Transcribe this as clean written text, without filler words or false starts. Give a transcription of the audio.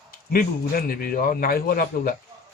မီးပူပူနဲ့ နေပြီးတော့ နာရီဝက်လောက် ပြုတ်လိုက်။